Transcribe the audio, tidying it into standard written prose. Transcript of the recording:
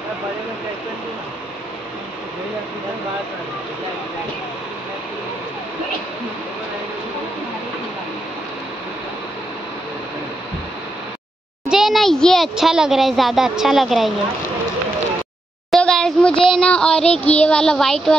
मुझे ना ये अच्छा लग रहा है, ज़्यादा अच्छा लग रहा है ये। तो गाइस मुझे ना और एक ये वाला वाइट वाला।